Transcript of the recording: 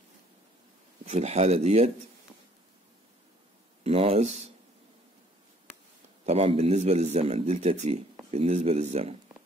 في الحالة ديت ناقص طبعا بالنسبة للزمن delta t بالنسبة للزمن.